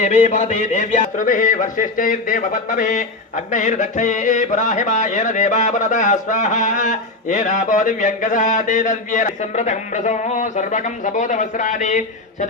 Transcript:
దేవీ భవతి దేవ్యాశ్రుభిः వర్షిశ్చైర్దేవ పద్మభిः అగ్నైర్దక్షయే పురాహిమా ఏన దేవా పునతః స్వాహా ఏనాపో దివ్యంగసా తేనవ్యేన సంవృతం రసో సర్వకం సబోధవస్రాణి.